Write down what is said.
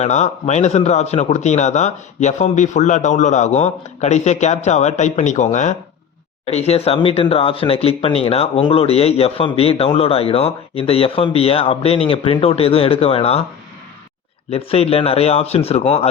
வேணாம். மைனஸ்ன்ற ஆப்ஷனை கொடுத்தீங்கன்னா தான் எஃப்எம்பி ஃபுல்லாக டவுன்லோட் ஆகும். கடைசியாக கேப்சாவை டைப் பண்ணிக்கோங்க. கடைசியாக சப்மிட்ன்ற ஆப்ஷனை கிளிக் பண்ணிங்கன்னா உங்களுடைய எஃப்எம்பி டவுன்லோட் ஆகிடும். இந்த எஃப்எம்பியை அப்படியே நீங்கள் பிரிண்ட் அவுட் எதுவும் எடுக்க வேணாம். லெஃப்ட் சைடில் நிறைய ஆப்ஷன்ஸ் இருக்கும்.